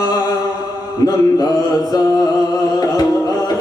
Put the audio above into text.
नंदाचा.